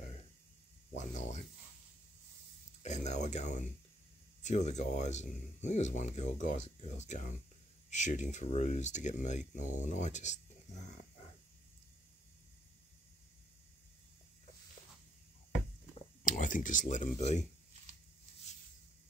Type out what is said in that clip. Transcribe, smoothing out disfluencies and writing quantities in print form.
One night, and they were going, a few of the guys, and I think there was one girl, guys and girls going shooting for roos to get meat and all, and I think just let them be.